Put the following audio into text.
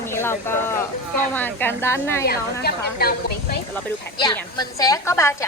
นี้เราก็เข้ามากันด้านในแล้วนะคะ เดี๋ยวเราไปดูแผนที่กัน Mình sẽ có ba trạm.